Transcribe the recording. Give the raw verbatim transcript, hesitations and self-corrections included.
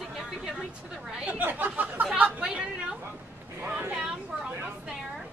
Significantly to the right. Stop, wait, no, no, no. Calm down, we're almost there.